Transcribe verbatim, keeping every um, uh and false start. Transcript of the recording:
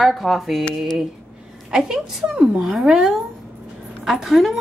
Our coffee. I think tomorrow, I kind of